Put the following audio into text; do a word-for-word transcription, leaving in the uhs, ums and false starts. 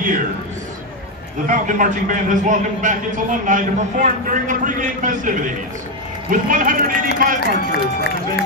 Years. The Falcon Marching Band has welcomed back its alumni to perform during the pregame festivities. With one hundred eighty-five marchers representing